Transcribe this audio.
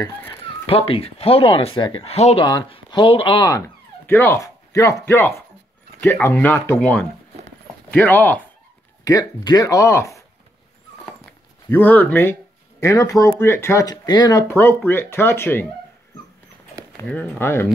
Puppies, hold on a second. Hold on. Hold on. Get off. Get off. Get off. I'm not the one. Get off. Get off. You heard me. Inappropriate touch. Inappropriate touching. Here, I am.